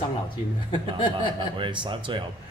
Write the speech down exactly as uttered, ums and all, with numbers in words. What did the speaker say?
伤脑筋。嘛嘛嘛袂使最后。